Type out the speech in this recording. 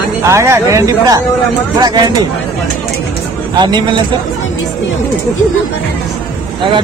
आया गारंटी पूरा पूरा गारंटी। और नहीं मिलने से।